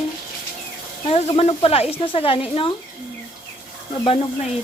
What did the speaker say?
Ay, gamanog palais na sa gani, no? Mabanog na.